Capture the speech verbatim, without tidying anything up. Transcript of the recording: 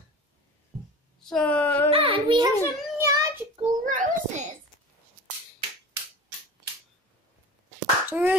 So And we have some magical roses. So we're